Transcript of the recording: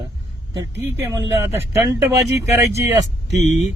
तर ठीक आहे म्हणलं, आता स्टंटबाजी करायची असती.